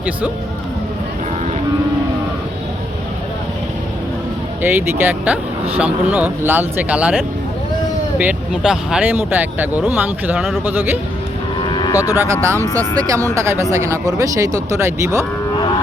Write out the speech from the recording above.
কিছু। এই দিকে একটা সম্পূর্ণ লালচে কালারের পেট মোটা হাড়ে মোটা একটা গরু, মাংস ধরানোর উপযোগী। কত টাকা দাম চাচ্ছে, কেমন টাকায় বেচা কেনা করবে সেই তথ্যটাই দিব।